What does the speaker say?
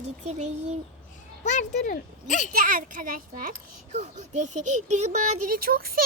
Getireyim. Var durun. İşte arkadaşlar. Neyse biz madeni çok.